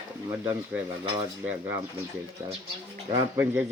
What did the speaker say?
मतदान करायला गावातल्या ग्रामपंचायतच्या.